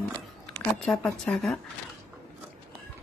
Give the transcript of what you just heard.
కచ్చా పచ్చాగా.